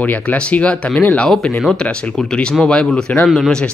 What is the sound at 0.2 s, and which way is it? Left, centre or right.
Speech, centre.